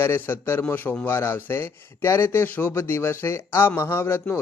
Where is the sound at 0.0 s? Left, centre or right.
Left.